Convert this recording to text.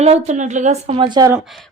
మొదలవుతున్నట్లుగా సమాచారం.